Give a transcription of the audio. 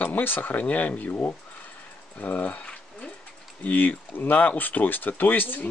Мы сохраняем его и на устройство, то есть